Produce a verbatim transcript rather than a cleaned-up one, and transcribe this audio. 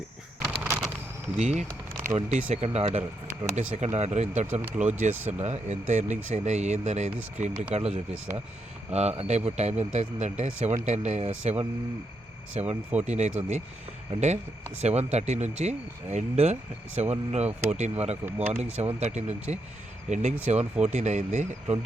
ఇది twenty second order twenty second order ఇంతటితో close చేస్తున్నా. ఎంత ఎర్నింగ్స్ అయినా ఏందనేది స్క్రీన్ రికార్డ్లో చూపిస్తా. ఆ, అంటే ఇప్పుడు టైం ఎంత అవుతుందంటే seven ten seven seven fourteen అవుతుంది. అంటే సెవెన్ థర్టీ నుంచి end seven fourteen వరకు, morning seven thirty నుంచి ending seven fourteen అయింది. ట్వంటీ.